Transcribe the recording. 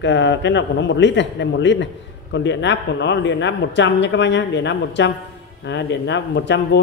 Cái nào của nó 1 lít này, đây 1 lít này. Còn điện áp của nó là điện áp 100 nhé các bác nhé, điện áp 100, điện áp 100V.